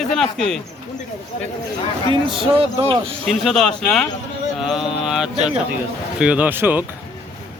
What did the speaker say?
আজকে? 310। 310 না? আচ্ছা আচ্ছা, ঠিক আছে। প্রিয় দর্শক।